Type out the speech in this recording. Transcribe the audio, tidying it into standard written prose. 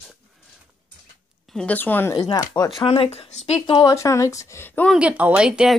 This one is not electronic. Speaking of electronics, if you want to get a light that